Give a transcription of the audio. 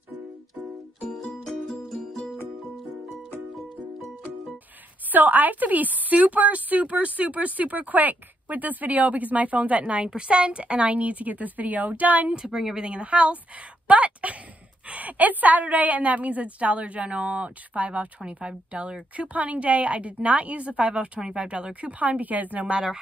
So I have to be super, super, super, super quick with this video because my phone's at 9% and I need to get this video done to bring everything in the house. But it's Saturday and that means it's Dollar General 5 off $25 couponing day. I did not use the 5 off $25 coupon because no matter